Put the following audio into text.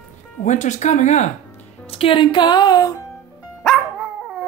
Winter's coming, huh? It's getting cold.